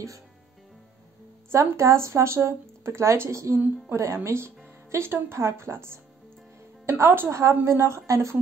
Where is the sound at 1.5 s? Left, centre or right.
Right.